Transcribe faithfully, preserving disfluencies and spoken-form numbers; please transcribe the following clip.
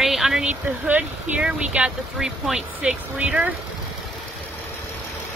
Right underneath the hood here, we got the three point six liter.